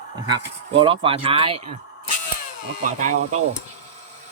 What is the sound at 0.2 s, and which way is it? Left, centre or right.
Speech, centre.